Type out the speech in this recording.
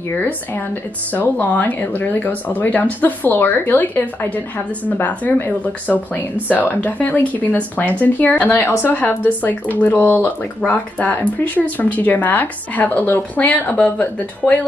Years, and it's so long. It literally goes all the way down to the floor. I feel like if I didn't have this in the bathroom, it would look so plain. So I'm definitely keeping this plant in here. And then I also have this like little like rock that I'm pretty sure is from TJ Maxx. I have a little plant above the toilet.